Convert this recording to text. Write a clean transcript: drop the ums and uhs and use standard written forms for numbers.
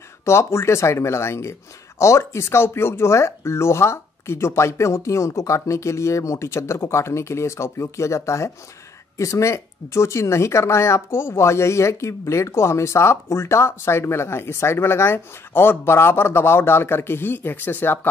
तो आप उल्टे साइड में लगाएंगे। और इसका उपयोग जो है लोहा की जो पाइपें होती हैं उनको काटने के लिए, मोटी चद्दर को काटने के लिए इसका उपयोग किया जाता है। इसमें जो चीज़ नहीं करना है आपको वह यही है कि ब्लेड को हमेशा आप उल्टा साइड में लगाएं, इस साइड में लगाएं और बराबर दबाव डाल करके ही हेक्से से आप।